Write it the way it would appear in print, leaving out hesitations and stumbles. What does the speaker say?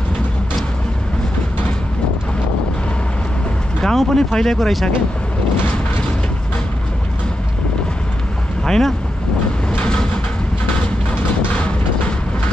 गाउँ पनि फैलिएको रहेछ के हैन?